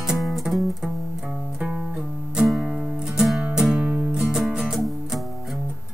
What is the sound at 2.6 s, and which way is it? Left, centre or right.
Music, centre.